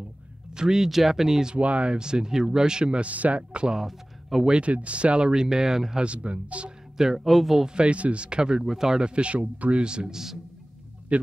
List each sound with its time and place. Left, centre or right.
0.5 s speech: centre
0.8 s speech: centre
1.5 s speech: right
3.0 s speech: right
3.7 s speech: centre
4.5 s speech: right; by 6.0 s centre
6.0 s speech: right
7.0 s speech: centre
7.6 s speech: right
9.1 s speech: right; by 10.4 s centre
11.1 s speech: right